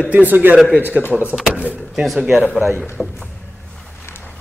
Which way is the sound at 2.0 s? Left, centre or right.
Centre.